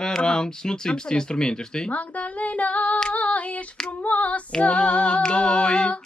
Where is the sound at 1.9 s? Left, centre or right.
Left.